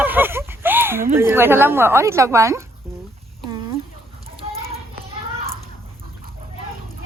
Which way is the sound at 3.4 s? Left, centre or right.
Centre.